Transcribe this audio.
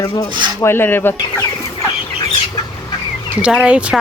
ব্রয়লারের বাচ্চা। যারা এই।